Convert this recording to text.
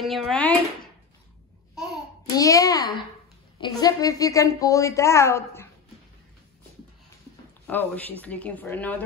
You right? Yeah. Except if you can pull it out. Oh, she's looking for another.